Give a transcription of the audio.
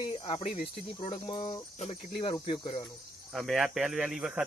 આપણી વેસ્ટેજની પ્રોડક્ટમાં તમે કેટલી વાર ઉપયોગ કરવાનો? અમે આ પહેલી વહેલી વખત.